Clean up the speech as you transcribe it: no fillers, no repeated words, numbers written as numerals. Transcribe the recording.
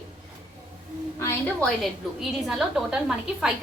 And violet blue. ఈ డిజైన్లో total మనకి 5.